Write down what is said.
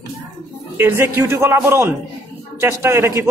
এর যে কিউটিকল আবরণ চেষ্টা, এটা কি?